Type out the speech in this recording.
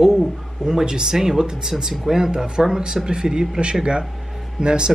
Ou uma de 100, outra de 150, a forma que você preferir para chegar nessa.